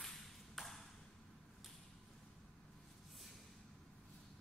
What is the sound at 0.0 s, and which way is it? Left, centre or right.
Ping, centre.